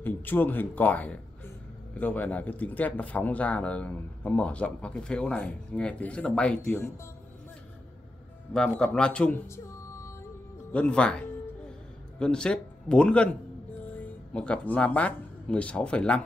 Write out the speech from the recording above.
Hình chuông, hình còi. Do vậy là cái tiếng tép nó phóng ra là nó mở rộng qua cái phễu này, nghe tiếng rất là bay tiếng. Và một cặp loa chung, gân vải, gân xếp 4 gân, một cặp loa bass 16,5.